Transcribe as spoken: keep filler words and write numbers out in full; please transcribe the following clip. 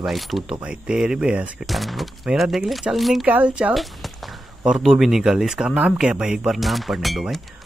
भाई तू तो भाई तेरे भी की टांग, मेरा देख ले, चल निकाल चल, और तू भी निकल। इसका नाम क्या है भाई, एक बार नाम पढ़ने दो भाई।